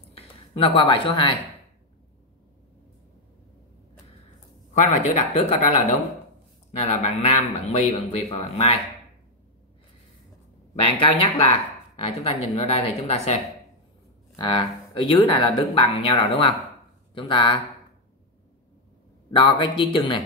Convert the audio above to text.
Chúng ta qua bài số 2. Khoanh vào chữ đặt trước câu trả lời đúng. Này là bạn Nam, bạn My, bạn Việt và bạn Mai. Bạn cao nhất là chúng ta nhìn vào đây thì chúng ta xem. Ở dưới này là đứng bằng nhau rồi đúng không? Chúng ta đo cái chiếc chân này.